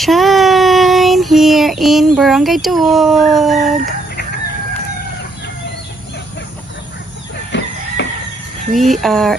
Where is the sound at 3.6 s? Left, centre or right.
Right.